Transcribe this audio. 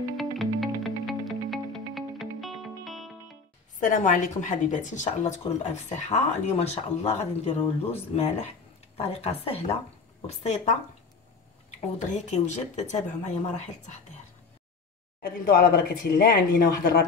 السلام عليكم حبيباتي، ان شاء الله تكونوا بألف صحة. اليوم ان شاء الله غادي نديروا اللوز مالح بطريقة سهلة وبسيطة ودغيا كيوجد. تابعوا معايا مراحل التحضير. غادي نبداو على بركة الله. عندي هنا واحد.